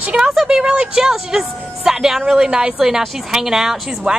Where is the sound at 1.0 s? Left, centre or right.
Centre.